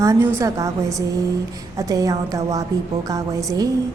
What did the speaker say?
၅မျိုးဆက်ကာကွယ်ဆေး၊အသည်းရောင်အသားဝါဘီပိုးကာကွယ်ဆေး။